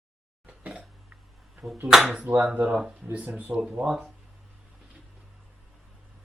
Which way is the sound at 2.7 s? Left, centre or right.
Centre.